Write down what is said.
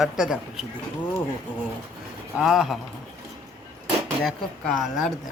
কালারটা দেখো শুধু, ও হো হো, আহা, দেখো কালার দেখো।